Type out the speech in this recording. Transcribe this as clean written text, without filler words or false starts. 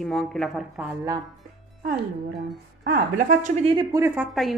Anche la farfalla. Allora, ve la faccio vedere pure fatta in